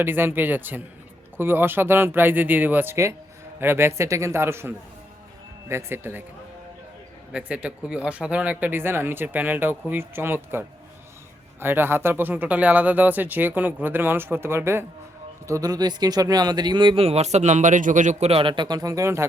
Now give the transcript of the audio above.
Design পেয়ে যাচ্ছেন, খুবই অসাধারণ প্রাইসে দিয়ে দেবো আজকে। আর ব্যাক সাইডটা কিন্তু আরও সুন্দর। ব্যাক সাইডটা দেখেন, ব্যাক সাইডটা খুবই অসাধারণ একটা ডিজাইন, আর নিচের প্যানেলটাও খুবই চমৎকার। আর এটা হাতার পোর্শন টোটালি আলাদা দেওয়া আছে, যে কোনো গ্রোথের মানুষ পড়তে পারবে। তো দ্রুত স্ক্রিনশট নিয়ে আমাদের ইমো এবং হোয়াটসঅ্যাপ নাম্বারে যোগাযোগ করে অর্ডারটা কনফার্ম করবেন। ঢাকা।